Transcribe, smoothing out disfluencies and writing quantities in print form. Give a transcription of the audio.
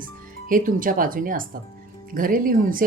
हे तुमच्या बाजूने असतात. घरेलू हिंसे.